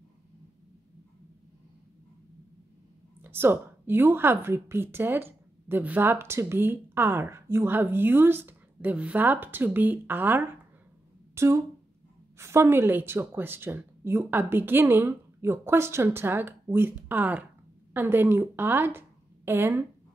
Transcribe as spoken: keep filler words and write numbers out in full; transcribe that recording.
So you have repeated the verb to be are. You have used the verb to be are to formulate your question. You are beginning your question tag with are, and then you add N.